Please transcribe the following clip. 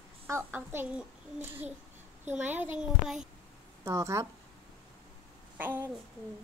เอาแตงโมหิวไหมเอาแตงโมไป ต่อครับ แตง